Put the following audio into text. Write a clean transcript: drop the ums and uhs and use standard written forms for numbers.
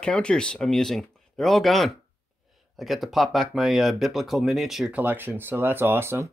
Counters I'm using, they're all gone. I got to pop back my biblical miniature collection, so that's awesome.